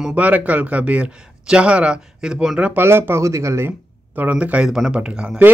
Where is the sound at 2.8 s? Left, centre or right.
Right.